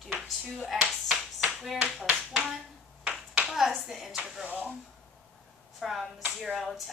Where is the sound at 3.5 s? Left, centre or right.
Centre.